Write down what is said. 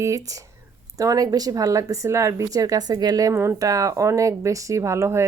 Beach তো অনেক বেশি ভালো লাগতেছিল। আর বিচের কাছে গেলে মনটা অনেক বেশি ভালো হয়ে।